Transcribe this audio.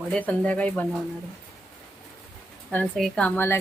वडे संध्याकाळी बनवणार आहे, कारण सगळे कामाला.